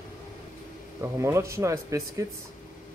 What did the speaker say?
The homogenized biscuits.